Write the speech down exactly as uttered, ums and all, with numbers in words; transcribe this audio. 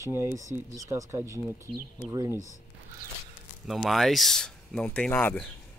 Tinha esse descascadinho aqui no verniz. No mais, não tem nada.